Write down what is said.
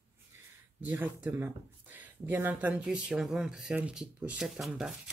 Directement. Bien entendu, si on veut, on peut faire une petite pochette en bas.